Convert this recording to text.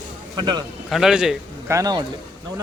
खंडाळा. खंडाळेचे. काय नाव म्हटले?